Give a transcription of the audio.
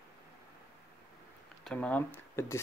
تمام. بدي.